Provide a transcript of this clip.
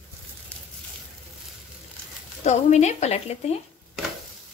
तो अब हम इन्हें पलट लेते हैं।